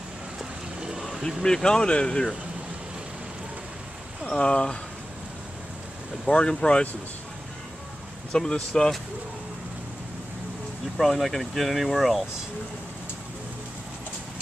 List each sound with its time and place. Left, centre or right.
0.4 s vehicle: centre
1.4 s speech: centre
4.2 s speech: centre
6.2 s speech: centre
8.3 s speech: centre
11.0 s speech: centre